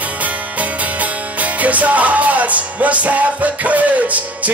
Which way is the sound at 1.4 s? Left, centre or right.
Right.